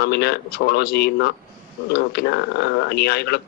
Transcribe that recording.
Follow ചെയ്യുന്ന പിന്നെ അനുയായികളെ.